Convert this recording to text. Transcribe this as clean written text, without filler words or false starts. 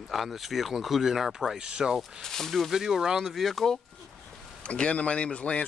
on this vehicle included in our price. So I'm gonna do a video around the vehicle. Again, my name is Lance.